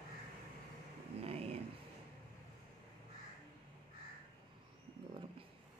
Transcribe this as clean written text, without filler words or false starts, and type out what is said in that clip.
9 வரும்.